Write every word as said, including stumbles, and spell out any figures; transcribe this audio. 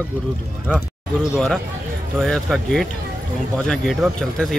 गुरुद्वारा गुरुद्वारा तो है इसका गेट। तो हम पहुँचे हैं गेट पर, अब चलते हैं।